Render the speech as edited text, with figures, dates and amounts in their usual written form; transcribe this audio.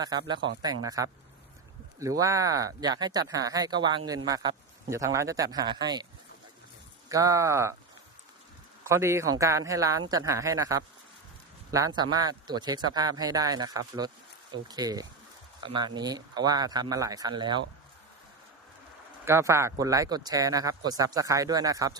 นะครับ และของแต่งนะครับ หรือว่าอยากให้จัดหาให้ก็วางเงินมาครับ เดี๋ยวทางร้านจะจัดหาให้ ก็ ข้อดีของการให้ร้านจัดหาให้นะครับ ร้านสามารถตรวจเช็คสภาพให้ได้นะครับรถโอเค ประมาณนี้เพราะว่าทำมาหลายคันแล้ว ก็ฝากกดไลค์กดแชร์นะครับ กด Subscribe ด้วยนะครับ